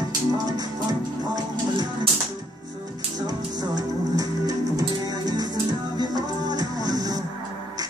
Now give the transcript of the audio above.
Oh, oh, oh, I love you so, so, so, so. The way I used to love you, oh, I don't wanna know.